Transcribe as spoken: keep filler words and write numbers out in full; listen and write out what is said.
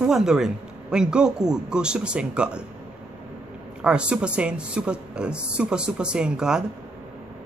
Wondering when Goku goes Super Saiyan God or Super Saiyan Super uh, Super Super Saiyan God.